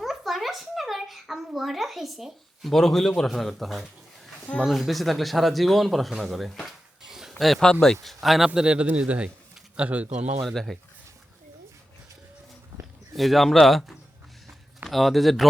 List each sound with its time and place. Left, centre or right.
0.0 s speech: centre
8.0 s speech: centre
8.4 s a man's voice: centre
10.4 s speech: centre
13.1 s speech: centre